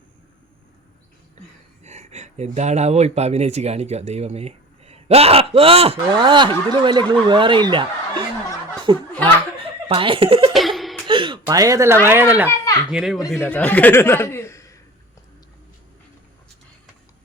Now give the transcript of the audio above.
എന്താണാവോ ഇപ്പൊ അഭിനയിച്ച് കാണിക്കുക ദൈവമേ. ആ, ആ, ആ, ഇതിലും വലിയ ക്ലൂ വേറെ ഇല്ല. ആ, പഴയതല്ല, പഴയതല്ല, ഇങ്ങനെ ബുദ്ധിയില്ലാത്ത ആൾക്കാര്.